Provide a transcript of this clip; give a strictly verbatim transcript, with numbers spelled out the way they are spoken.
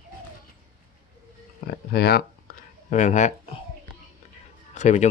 Đấy, thấy không? Các em thấy khi mà chúng.